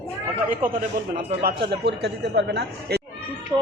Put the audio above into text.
আপনার এই কথাটা বলবেন, আপনার বাচ্চাদের পরীক্ষা দিতে পারবে না। এই সুস্থ।